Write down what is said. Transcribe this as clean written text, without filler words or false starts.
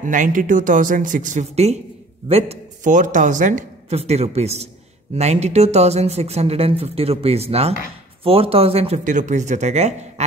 92,650 with 4,050 rupees. 92,650 ರುಪೀಸ್ನ 4,050 rupees ಜೊತೆಗೆ.